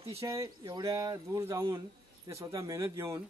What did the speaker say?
अतिशय एवढ्या दूर जाऊन ते स्वतः मेहनत घेऊन.